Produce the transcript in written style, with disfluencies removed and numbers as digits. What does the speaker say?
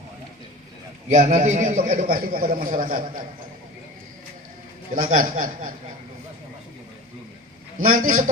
Ya, nanti ini untuk edukasi kepada masyarakat. Silakan. Nanti setelah.